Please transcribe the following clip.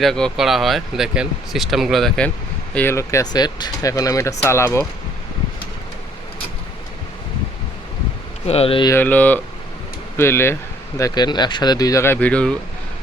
করা হয়। দেখেন সিস্টেমগুলো দেখেন। এই হলো ক্যাসেট, এখন আমি এটা চালাবো। আর এই হলো পেলে, দেখেন একসাথে দুই জায়গায় ভিডিও।